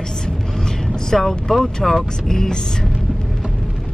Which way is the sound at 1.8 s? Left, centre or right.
Centre.